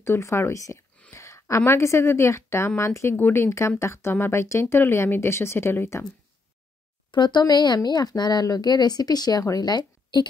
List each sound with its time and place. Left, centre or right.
0.0 s speech: left
1.1 s a sound: left
1.7 s a woman's voice: left
3.2 s speech: left
3.4 s a woman's voice: left
7.1 s a woman's voice: left